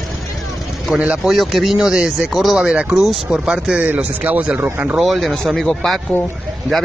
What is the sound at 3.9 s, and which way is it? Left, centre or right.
Speech, right.